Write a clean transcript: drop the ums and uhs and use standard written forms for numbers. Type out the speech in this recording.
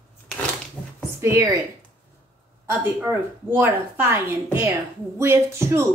Spirit of the earth, water, fire, and air, with truth.